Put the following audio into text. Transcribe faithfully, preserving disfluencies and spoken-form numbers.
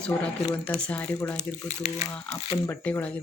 ಸೋರಾಕಿರುವಂಥ ಸ್ಯಾರಿಗಳಾಗಿರ್ಬೋದು, ಅಪ್ಪನ ಬಟ್ಟೆಗಳಾಗಿರ್ಬೋದು.